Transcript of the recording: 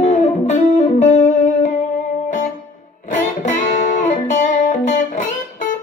(no speech)